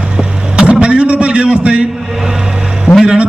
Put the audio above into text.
అసలు 15 రూపాయలకి ఏమొస్తాయి? మీరు?